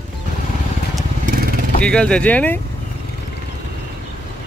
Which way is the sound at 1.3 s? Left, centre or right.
Right.